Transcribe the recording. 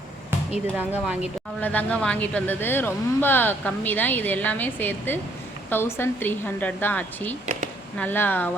இது தாங்க வாங்கிட்டு, அவ்வளோதாங்க வாங்கிட்டு வந்தது. ரொம்ப கம்மி தான். இது எல்லாமே சேர்த்து 1300 தான் ஆச்சு. நல்லா.